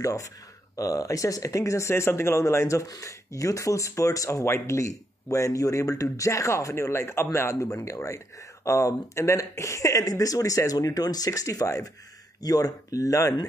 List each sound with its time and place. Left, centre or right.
0.0 s speech: left